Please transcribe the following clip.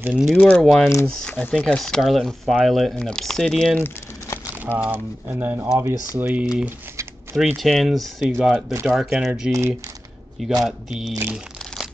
The newer ones, I think, has Scarlet and Violet and Obsidian. And then obviously 3 tins. So you got the Dark Energy, you got the